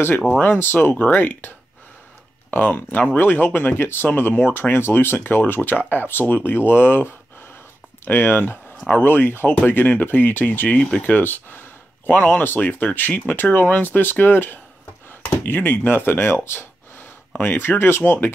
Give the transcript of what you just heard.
It runs so great. I'm really hoping they get some of the more translucent colors, which I absolutely love. And I really hope they get into PETG because, quite honestly, if their cheap material runs this good, you need nothing else. I mean, if you're just wanting to